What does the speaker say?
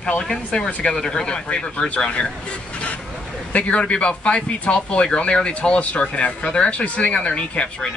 Pelicans, they work together to herd their favorite birds around here. They can grow to be about 5 feet tall, fully grown. They are the tallest stork in Africa. They're actually sitting on their kneecaps right now.